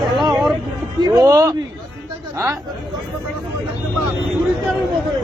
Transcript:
ও হ্যাঁ।